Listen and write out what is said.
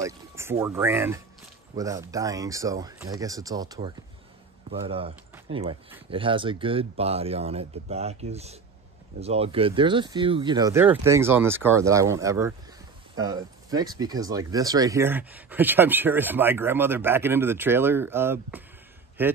Like 4 grand without dying. So I guess it's all torque. But anyway, it has a good body on it. The back is all good. There's a few, you know, there are things on this car that I won't ever fix, because like this right here, which I'm sure is my grandmother backing into the trailer hitch.